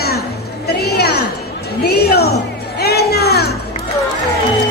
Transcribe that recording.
3, 2, 1.